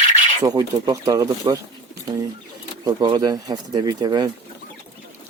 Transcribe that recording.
Çox idi torpaq dağıdıblar. Yəni torpağı da həftədə bir dəfə.